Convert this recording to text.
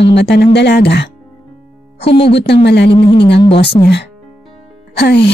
Mata ng dalaga. Humugot ng malalim na hininga ang boss niya. Ay,